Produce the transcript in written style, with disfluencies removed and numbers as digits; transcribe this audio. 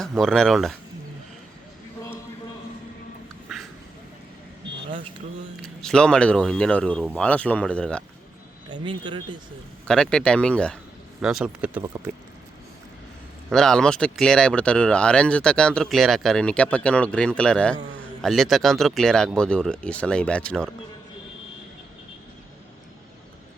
ಮೂರನೇ ರೌಂಡ್. ಭಾಳಷ್ಟು. ಸ್ಲೋ ಮಾಡಿದರು ಹಿಂದಿನವ್ರು ಇವರು, ಭಾಳ ಸ್ಲೋ ಮಾಡಿದ್ರು ಈಗ. ಟೈಮಿಂಗ್ ಕರೆಕ್ಟ್ ಐತೆ sir. Correct timing. ನಾನು ಸ್ವಲ್ಪ ಕಿತ್ತಬೇಕಪ್ಪಿ ಅಂದ್ರೆ ಆಲ್ಮೋಸ್ಟ್ ಕ್ಲಿಯರ್ ಆಗಿಬಿಡ್ತಾರೆ ಇವರು. ಆರೆಂಜ್ ತಕ ಅಂತೂ ಕ್ಲಿಯರ್ ಹಾಕಾರೆ. ನಿಕ್ಯಾಪಕ್ಕೆ ನೋಡಿ, ಗ್ರೀನ್ ಕಲರ್ ಅಲ್ಲಿ ತಕ ಅಂತೂ ಕ್ಲಿಯರ್ ಆಗ್ಬೋದು ಇವರು ಈ ಸಲ ಈ ಬ್ಯಾಚ್ನವ್ರು.